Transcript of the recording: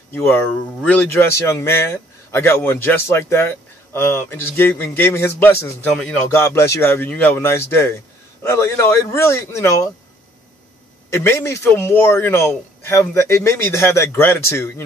You are a really dressed young man. I got one just like that. And just gave me his blessings and told me, you know, God bless you, you have a nice day. And I was like, you know, it really, you know, it made me feel more, you know, it made me have that gratitude.